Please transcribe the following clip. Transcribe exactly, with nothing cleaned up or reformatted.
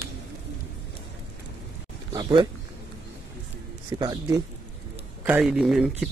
Après, c'est pas de kay li même qui.